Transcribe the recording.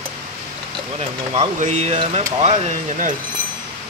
Bữa này còn mở ghi méo cỏ nhìn ơi.